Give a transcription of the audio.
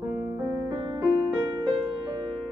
(no speech)